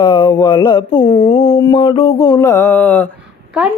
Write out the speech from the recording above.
వలపు మడుగుల.